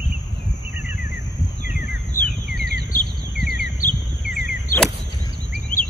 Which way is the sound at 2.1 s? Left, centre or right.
Left.